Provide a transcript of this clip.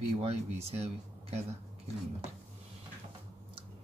Py بيساوي كذا كيلو نيوتن.